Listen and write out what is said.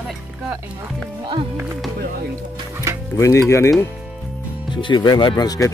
Vawiin hianin Chhingchhip Venglai Branch.